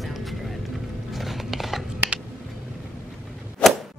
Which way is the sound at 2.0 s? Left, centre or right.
Right.